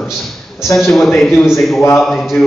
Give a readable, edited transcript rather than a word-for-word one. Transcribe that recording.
Essentially what they do is they go out and they do